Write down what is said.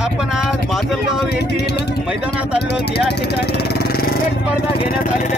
आपण आज माजलगाव येथील मैदानात आलो आहोत. या ठिकाणी क्रिकेट स्पर्धा घेण्यात आलेली.